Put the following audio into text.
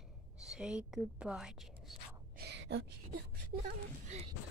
Say goodbye to yourself. No, no, no.